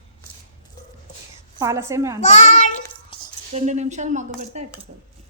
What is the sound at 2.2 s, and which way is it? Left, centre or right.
Speech, left.